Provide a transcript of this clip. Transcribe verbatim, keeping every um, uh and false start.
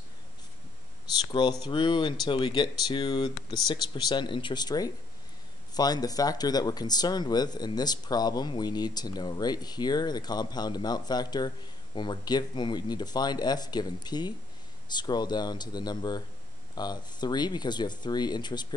Scroll through until we get to the six percent interest rate. Find the factor that we're concerned with. In this problem, we need to know right here the compound amount factor. When we're give, when we need to find F given P, scroll down to the number uh, three because we have three interest periods.